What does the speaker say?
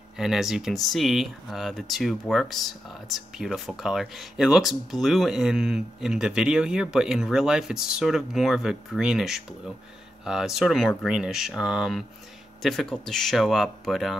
And as you can see, the tube works. It's a beautiful color. It looks blue in the video here, but in real life it's sort of more of a greenish blue. Sort of more greenish. Difficult to show up, but